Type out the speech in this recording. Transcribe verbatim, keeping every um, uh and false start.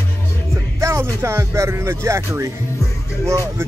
It's a thousand times better than a Jackery. Well, the